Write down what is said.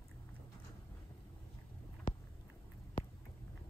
(no speech)